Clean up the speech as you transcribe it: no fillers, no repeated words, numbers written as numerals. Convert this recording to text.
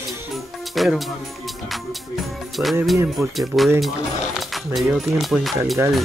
Pero fue de bien porque me dio tiempo en cargar.